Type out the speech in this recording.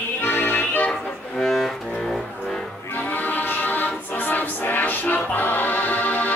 Víš, co jsem sešlapal.